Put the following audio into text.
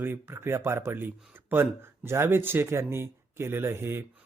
प्रक्रिया पार पडली. पण जावेद शेख यांनी केलेलं हे.